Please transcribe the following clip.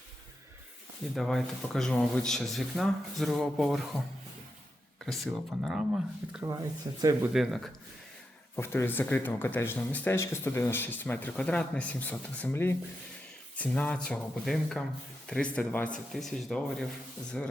І давайте покажу вам вид ще з вікна з другого поверху. Красива панорама відкривається. Цей будинок, повторюсь, в закритому котеджному містечку, 196 метрів квадратних, 7 соток землі. Ціна цього будинка 320 тисяч доларів з.